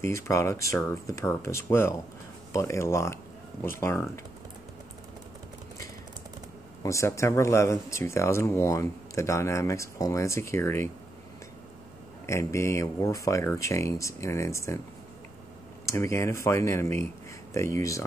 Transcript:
These products served the purpose well, but a lot was learned. On September 11, 2001, the dynamics of Homeland Security and being a warfighter changed in an instant. And began to fight an enemy that uses